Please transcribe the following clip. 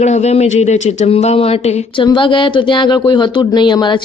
હવે અમે જઈ રહ્યા છીએ જમવા માટે. જમવા ગયા તો ત્યાં આગળ કોઈ હતું જ નહીં અમારા.